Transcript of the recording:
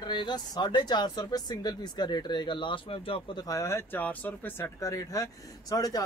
रहेगा 450 रुपये single piece का रेट रहेगा। लास्ट में जो आपको दिखाया है 400 रुपये सेट का रेट है, 450।